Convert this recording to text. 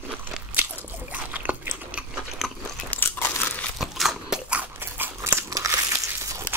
(no speech)